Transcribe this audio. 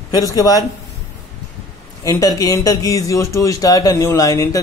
फिर उसके बाद enter key, enter key is use to start a new line. Enter।